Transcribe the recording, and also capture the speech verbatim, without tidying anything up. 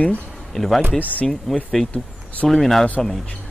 Ele vai ter sim um efeito subliminar na sua mente.